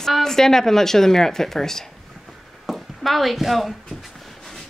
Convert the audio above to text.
Stand up and let's show them your outfit first. Molly, go.